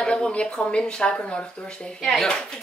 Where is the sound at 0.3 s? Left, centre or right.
Left.